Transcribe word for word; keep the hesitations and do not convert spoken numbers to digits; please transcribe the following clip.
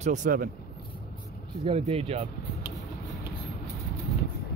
Till seven. She's got a day job.